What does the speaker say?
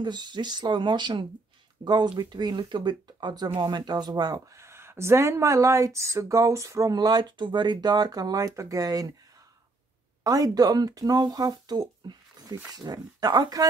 This slow motion goes between a little bit at the moment as well. Then my lights goes from light to very dark and light again. I don't know how to fix them. I